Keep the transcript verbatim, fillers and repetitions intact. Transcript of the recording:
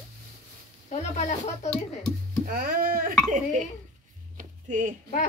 Solo para la foto, dice. Ah. Sí. Sí. Va.